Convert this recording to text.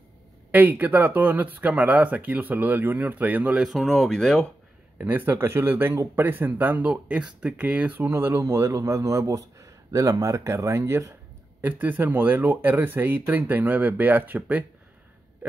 Hey, ¿qué tal a todos nuestros camaradas? Aquí los saluda el Junior trayéndoles un nuevo video. En esta ocasión les vengo presentando este que es uno de los modelos más nuevos de la marca Ranger. Este es el modelo RCI 39 BHP.